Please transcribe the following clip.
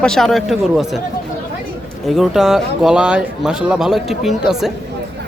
পাশে আরও একটা গরু আছে, এই গরুটা গলায় মাশাআল্লাহ ভালো একটি প্রিন্ট আছে।